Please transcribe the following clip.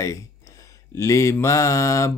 Lima.